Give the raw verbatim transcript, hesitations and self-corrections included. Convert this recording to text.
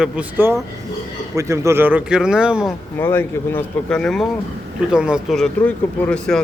Пуста. Потім теж рокірнемо. Маленьких у нас поки нема. Тут у нас теж тройка поросят.